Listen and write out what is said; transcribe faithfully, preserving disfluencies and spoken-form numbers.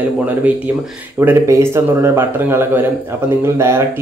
പോണവർ wait ചെയ്യുമ്പോൾ ഇവിടെ ഒരു പേസ്റ്റ് എന്ന് പറയുന്ന ബട്ടണുകളൊക്കെ വരും. അപ്പോൾ നിങ്ങൾ ഡയറക്റ്റ്.